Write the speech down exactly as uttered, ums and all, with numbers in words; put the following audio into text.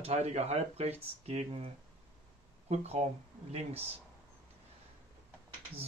Verteidiger halb rechts gegen Rückraum links.